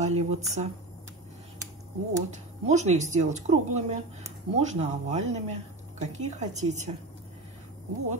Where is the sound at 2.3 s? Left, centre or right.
Right.